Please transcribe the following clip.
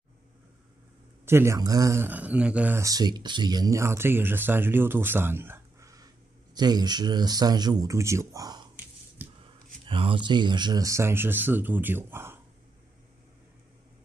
这两个那个水银啊，这个是36.3度，这个是35.9度，然后这个是34.9度。